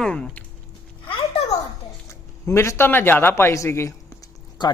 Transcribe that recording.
है तो बहुत टेस्टी। मिर्च तो मैं ज्यादा पाई सीगी।